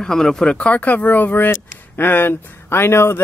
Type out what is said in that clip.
I'm going to put a car cover over it, and I know